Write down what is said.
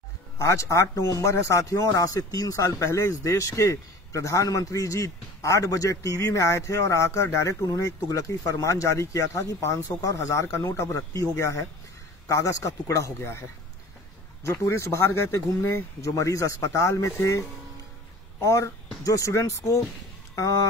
आज 8 नवंबर है साथियों, और आज से 3 साल पहले इस देश के प्रधानमंत्री जी 8 बजे टीवी में आए थे और आकर डायरेक्ट उन्होंने एक तुगलकी फरमान जारी किया था कि 500 का और 1000 का नोट अब रद्दी हो गया है, कागज का टुकड़ा हो गया है। जो टूरिस्ट बाहर गए थे घूमने, जो मरीज अस्पताल में थे और जो स्टूडेंट्स को